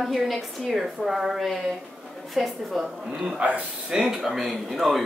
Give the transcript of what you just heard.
Here next year for our festival? I think, I mean, you know,